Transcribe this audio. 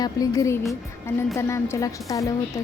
आपली ग्रेव्ही. आणि नंतर आमच्या लक्षात आलं होतं.